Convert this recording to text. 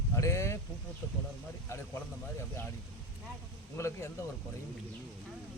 அப்படியே பூ பூத்த குளர் மாதிரி, அப்படியே குழந்த மாதிரி அப்படியே ஆடிட்டு இருக்கு. உங்களுக்கு எந்த ஒரு குறையும் இல்லை.